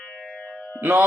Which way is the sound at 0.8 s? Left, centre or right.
Right.